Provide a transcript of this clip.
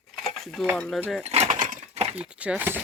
Şu duvarları yıkacağız.